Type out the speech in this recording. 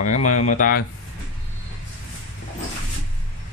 Cái motor.